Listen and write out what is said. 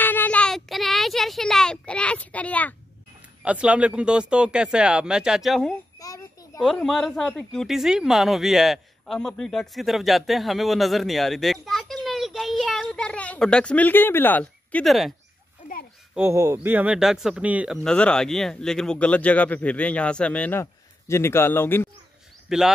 Like करें, share like करें, शुक्रिया। अस्सलाम वालेकुम दोस्तों, कैसे हैं आप? मैं चाचा हूँ और हमारे साथ एक क्यूटी सी मानो भी है। हम अपनी डक्स की तरफ जाते हैं, हमें वो नजर नहीं आ रही। देख डक मिल गई है उधर है। और डक्स मिल गई हैं बिलाल, किधर हैं? उधर। ओहो, भी हमें डक्स अपनी नजर आ गई हैं, लेकिन वो गलत जगह पे फिर रही हैं। यहाँ से हमें ना ये निकालना होगी। बिलाल।